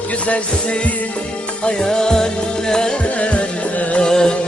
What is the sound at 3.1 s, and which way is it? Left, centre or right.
Music, left.